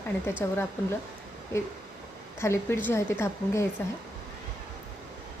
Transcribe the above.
आणि त्याच्यावर आपण हे थालीपीठ जे आहे ते थापून घ्यायचं आहे.